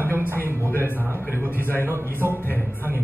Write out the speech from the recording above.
안경체인 모델상 그리고 디자이너 이석태 상입니다.